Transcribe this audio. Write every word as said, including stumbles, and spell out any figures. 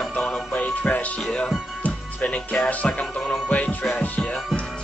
I'm throwing away trash, yeah. Spending cash like I'm throwing away trash, yeah.